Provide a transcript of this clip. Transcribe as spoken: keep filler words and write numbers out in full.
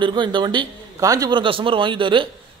இருக்கும். இந்த வண்டி காஞ்சிபுரம் கஸ்டமர் வாங்கிட்டாரு.